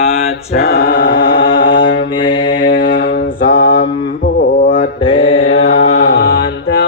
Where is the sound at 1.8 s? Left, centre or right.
Left.